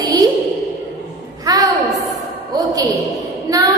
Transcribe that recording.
House. Okay. Now